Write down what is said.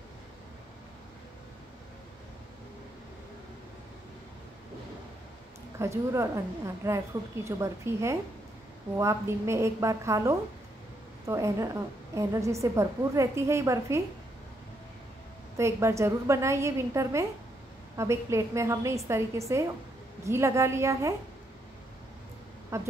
खजूर और dry fruit की जो बर्फ़ी है वो आप दिन में एक बार खा लो तो एनर्जी से भरपूर रहती है ये बर्फ़ी। तो एक बार ज़रूर बनाइए विंटर में। अब एक प्लेट में हमने इस तरीके से घी लगा लिया है। अब।